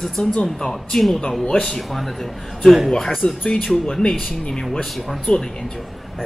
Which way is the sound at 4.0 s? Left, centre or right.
Left.